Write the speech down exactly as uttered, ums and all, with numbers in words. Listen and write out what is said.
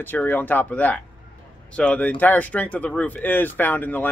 Material on top of that. So the entire strength of the roof is found in the